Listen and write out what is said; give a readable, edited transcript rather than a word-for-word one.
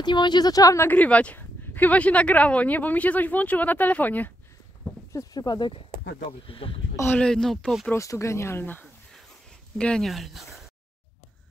W tym momencie zaczęłam nagrywać. Chyba się nagrało, nie? Bo mi się coś włączyło na telefonie. Przez przypadek. Ale no po prostu genialna. Genialna.